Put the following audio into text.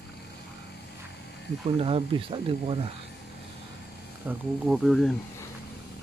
Ni pun dah habis, tak ada buah dah. Dah gugur durian.